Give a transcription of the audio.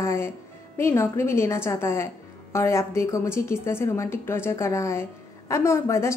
है, मेरी नौकरी भी लेना चाहता है और आप देखो मुझे किस तरह से रोमांटिक टॉर्चर कर रहा है। अब मैं और बर्दाश्त।